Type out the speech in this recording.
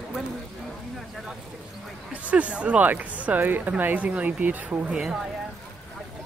It's just like so amazingly beautiful here.